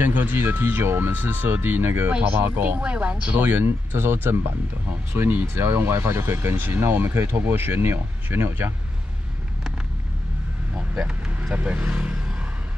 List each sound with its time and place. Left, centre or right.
0.0 s speech: right
10.7 s speech: centre